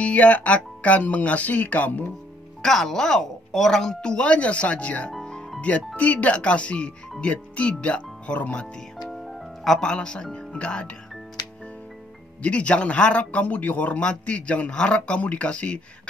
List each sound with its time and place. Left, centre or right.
0.0 s speech: left
2.6 s speech: centre; by 5.1 s left
5.1 s music: centre
5.6 s speech: left
9.1 s music: centre
9.8 s speech: centre
12.4 s speech: centre